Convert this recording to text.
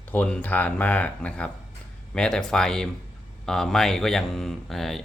ทนทานมากนะครับ แม้แต่ไฟ ไหม้ก็ยัง